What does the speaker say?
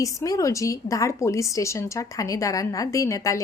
30 मे रोजी धाड पोलीस स्टेशनच्या ठाणेदारांना देण्यात आले.